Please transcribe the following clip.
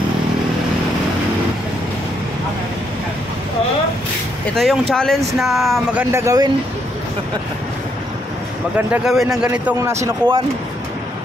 Ito yung challenge na maganda gawin. Maganda gawin ng ganitong nasinukuan.